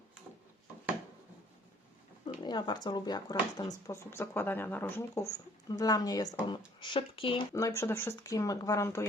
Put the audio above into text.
Ja bardzo lubię akurat ten sposób zakładania narożników. Dla mnie jest on szybki, no i przede wszystkim gwarantuje